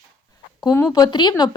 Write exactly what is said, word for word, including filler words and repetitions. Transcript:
Кому потрібно,